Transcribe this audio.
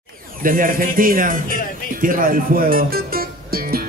Desde Argentina, Tierra del Fuego.